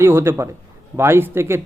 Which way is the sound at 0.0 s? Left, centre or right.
Right.